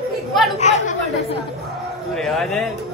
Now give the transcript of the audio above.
ઉપર ઉપર ઉપર. તું રહેવા દે.